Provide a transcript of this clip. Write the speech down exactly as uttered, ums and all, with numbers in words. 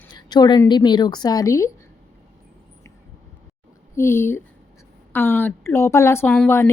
చూడండి మీరు ఒకసారి. ఈ లోపల స్వామివారిని.